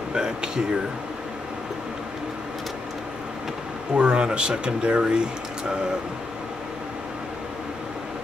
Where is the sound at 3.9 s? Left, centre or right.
Right.